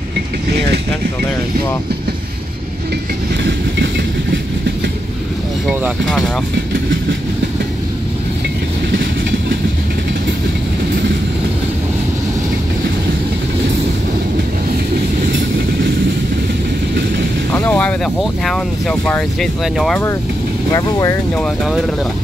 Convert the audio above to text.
New York Central there as well. There's old Conrail. I don't know why, but the whole town so far is just like no ever, wherever, where, no.